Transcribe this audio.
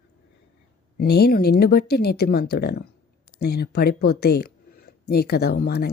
నేను నిన్ను బట్టి నీతిమంతుడను, నేను పడిపోతే నీకది అవమానం.